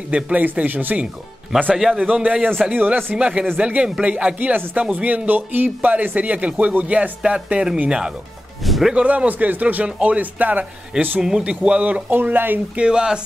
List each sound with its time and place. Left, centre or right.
0.1 s a man's voice: right
2.0 s a man's voice: right
2.7 s a man's voice: right
3.2 s a man's voice: right
7.2 s a man's voice: centre
8.6 s speech: centre
8.9 s a man's voice: right
11.1 s a man's voice: centre
12.1 s a man's voice: right
12.7 s speech: centre